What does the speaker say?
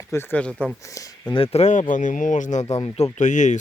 Хтось каже, там не треба, не можна, там, тобто є і